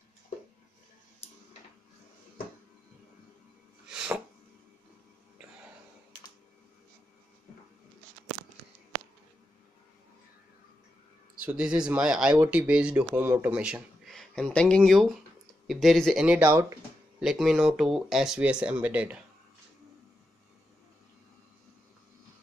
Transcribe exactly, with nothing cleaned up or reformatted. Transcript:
So this is my I O T based home automation. I'm thanking you. If there is any doubt, let me know to S V S Embedded.